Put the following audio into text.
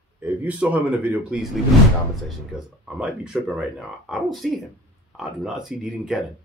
If you saw him in the video, please leave it in the comment section because I might be tripping right now. I don't see him. I do not see Deden Cannon.